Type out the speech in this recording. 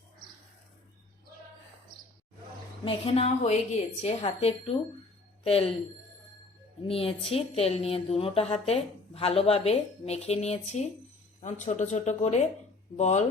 মেখে নেওয়া হয়ে গিয়েছে। হাতে একটু তেল নিয়েছি, তেল নিয়ে দুটোটা হাতে ভালোভাবে মেখে নিয়েছি। এখন ছোট ছোট করে বল।